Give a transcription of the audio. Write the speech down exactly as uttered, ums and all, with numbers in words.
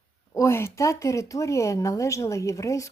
Ой, та територія належала єврейському.